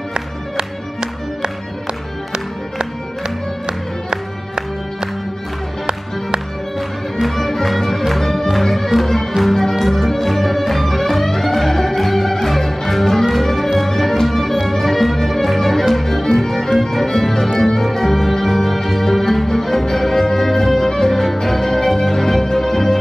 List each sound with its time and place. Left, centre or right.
0.1 s music: right
3.6 s music: right
7.2 s music: centre